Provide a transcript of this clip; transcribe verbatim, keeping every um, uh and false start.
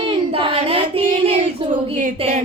தனத்தினில் சுகித்தென்.